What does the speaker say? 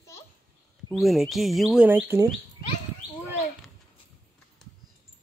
Uwe neki, uwe nai kini. Uwe.